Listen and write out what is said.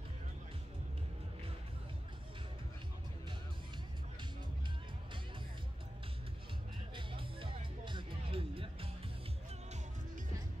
Check 1, 2, yeah.